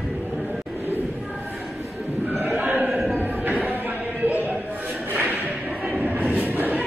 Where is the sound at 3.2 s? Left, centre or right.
Right.